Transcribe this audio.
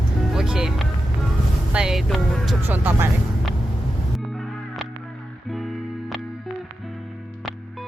โอเค ไปดูชุมชนต่อไปเลยค่ะ